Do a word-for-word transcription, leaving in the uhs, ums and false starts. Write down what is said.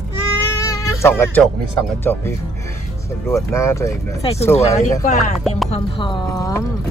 ส่องกระจกมีส่องกระจกพี่ สำรวจหน้าตัวเองหน่อย ใส่ถุงเท้าดีกว่า เตรียมความพร้อม